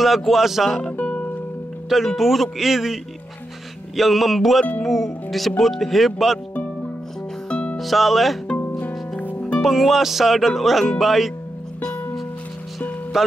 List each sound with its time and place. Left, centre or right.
0.0 s speech: centre
0.9 s music: left
1.9 s speech: centre
7.4 s music: left
7.7 s speech: centre
8.5 s music: left
9.6 s speech: centre
13.1 s speech: centre